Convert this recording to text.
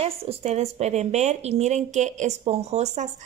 Ustedes pueden ver y miren qué esponjosas.